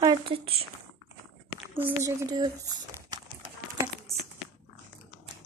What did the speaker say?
Part 3. Hızlıca gidiyoruz. Evet.